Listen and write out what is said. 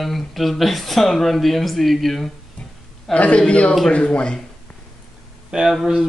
Just based on Run DMC again. FABO versus Wayne. Fab versus.